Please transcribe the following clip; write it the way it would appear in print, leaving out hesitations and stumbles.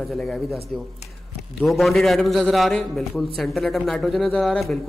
चलेगा, ये भी दस दियो। दो बॉन्डेड एटम्स नजर आ रहे हैं, बिल्कुल। Central atom nitrogen नजर आ रहा है, बिल्कुल।